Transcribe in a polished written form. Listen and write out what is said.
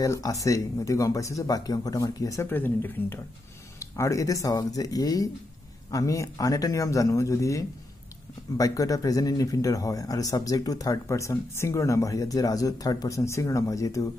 আছে, গতিকে গম পাইছে যে বাকী অংশটো আমাৰ কি আছে? প্ৰেজেণ্ট ইনডিফিনিটৰ। আৰু এতিয়া চাওক যে এই আমি আন এটা নিয়ম জানো, যদি বাক্য এটা প্ৰেজেণ্ট ইনডিফিনিটৰ হয় আৰু ছাবজেক্টটো third person singular number, ইয়াত যে Raju third person singular number যিহেতু।